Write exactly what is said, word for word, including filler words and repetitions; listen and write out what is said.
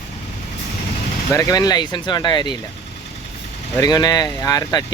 ഇവർക്ക് പിന്നെ ലൈസൻസ് വേണ്ട കാര്യമില്ല. അവരിങ്ങനെ ആരെ തട്ടി.